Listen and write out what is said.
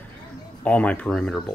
All my perimeter bolts.